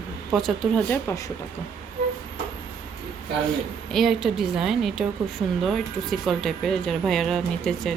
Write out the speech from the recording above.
75,500 টাকা। এই একটা ডিজাইন, এটাও খুব সুন্দর, একটু সিকল টাইপের, যারা ভাইয়ারা নিতে চায়।